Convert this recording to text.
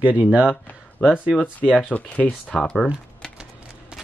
Good enough. Let's see what's the actual case topper.